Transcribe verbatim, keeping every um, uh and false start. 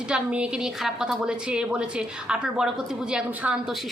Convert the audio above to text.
তার মেয়েকে নিয়ে খারাপ কথা বলেছে, এ বলেছে, আপনার বড় করতে বুঝি একদম শান্ত।